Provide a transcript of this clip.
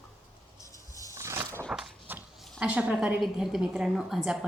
अशा प्रकारे विद्यार्थी मित्रांनो, आज आपण